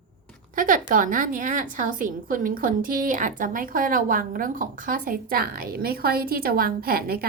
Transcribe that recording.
ถ้าเกิดก่อนหน้านี้ชาวสิงห์คุณเป็นคนที่อาจจะไม่ค่อยระวังเรื่องของค่าใช้จ่าย ไม่ค่อยที่จะวางแผนในการ